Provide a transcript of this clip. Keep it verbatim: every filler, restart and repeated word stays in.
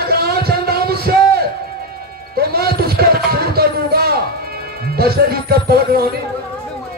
टकरा चंदा मुझसे तो मैं तुझको दूर कर दूंगा। बचेगी कब पलक रानी।